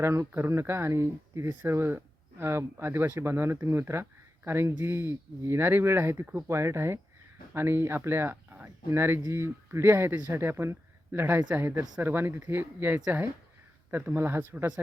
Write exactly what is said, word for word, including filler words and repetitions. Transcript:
करू नका आणि तिथे सर्व अ, आदिवासी बांधवांना तुम्ही उतरा, कारण जी येणारी वेळ आहे ती खूप वाईट आहे आणि आपल्या येणारी जी पिढी आहे त्याच्यासाठी आपण लढायचं आहे. तर सर्वांनी तिथे यायचं आहे. तर तुम्हाला हा छोटासा.